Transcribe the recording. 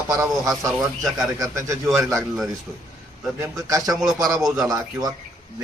पराभव हा सर्वांच्या कार्यकर्त्यांच्या जिव्हारी लागलेला दिसतोय. तर नेमकं कशामुळे पराभव झाला किंवा?